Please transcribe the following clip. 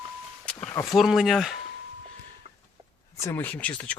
Оформлення. Це ми хімчисточку.